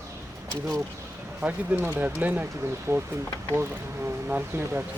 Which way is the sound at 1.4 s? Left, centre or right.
Centre.